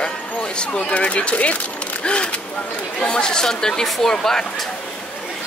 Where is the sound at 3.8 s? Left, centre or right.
Centre.